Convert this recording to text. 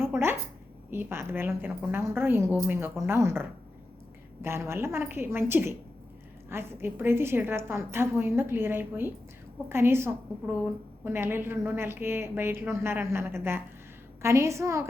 కూడా ఈ పాత బెల్లం తినకుండా ఉండరు, ఇంగువ మింగకుండా ఉండరు. దానివల్ల మనకి మంచిది. ఎప్పుడైతే చెడు రక్తం అంతా పోయిందో క్లియర్ అయిపోయి కనీసం ఇప్పుడు నెలలు 2 నెలలకి బయటలు ఉంటున్నారు అంటున్నాను కదా, కనీసం ఒక